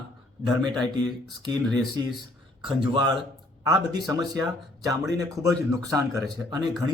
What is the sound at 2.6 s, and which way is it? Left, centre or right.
Speech, right.